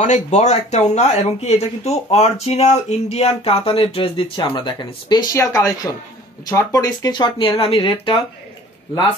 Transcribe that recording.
অনেক বড় একটা ওড়না এবং কি এটা কিন্তু অরিজিনাল ইন্ডিয়ান কাতানের ড্রেস দিচ্ছে আমরা। দেখেন স্পেশাল কালেকশন, ঝটপট স্ক্রিনশট নিয়ে নেন। আমি রেটটা লাস্ট।